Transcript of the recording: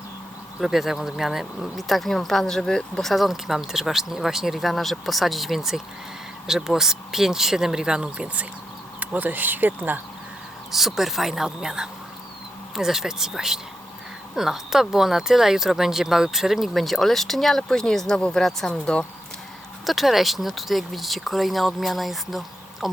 Lubię tę odmianę. I tak miałem plan, żeby, bo sadzonki mam też właśnie Rivana, żeby posadzić więcej, żeby było z 5-7 Rivanów więcej. Bo to jest świetna, super fajna odmiana. Ze Szwecji właśnie. No, to było na tyle. Jutro będzie mały przerywnik, będzie o leszczynie, ale później znowu wracam do czereśni. No tutaj, jak widzicie, kolejna odmiana jest do